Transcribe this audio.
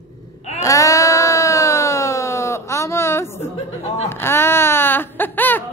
Oh, almost. Ah.